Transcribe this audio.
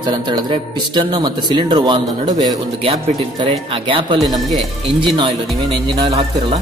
ಅಂತ ಹೇಳಿದ್ರೆ ಪಿಸ್ಟನ್ ಮತ್ತು ಸಿಲಿಂಡರ್ ವಾಲ್ ನ ನಡುವೆ ಒಂದು ಗ್ಯಾಪ್ ಬಿಟ್ಟಿರ್ತಾರೆ. ಆ ಗ್ಯಾಪ್ ಅಲ್ಲಿ ನಮಗೆ ಎಂಜಿನ್ ಆಯಿಲ್, ನೀವೇನು ಎಂಜಿನ್ ಆಯಿಲ್ ಹಾಕ್ತಿರಲ್ಲ.